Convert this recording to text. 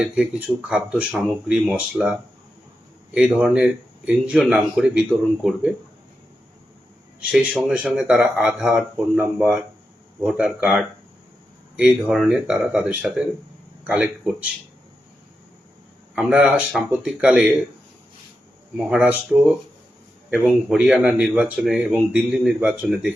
কিছু খাদ্য সামগ্রী, মশলা এই ধরনের এনজিওর নাম করে বিতরণ করবে। সেই সঙ্গে সঙ্গে তারা আধার, phone number, voter card এই ধরনের তারা তাদের সাথে কালেক্ট করছে। আমরা সাম্প্রতিককালে মহারাষ্ট্র এবং হরিয়ানা নির্বাচনে এবং দিল্লি নির্বাচনে।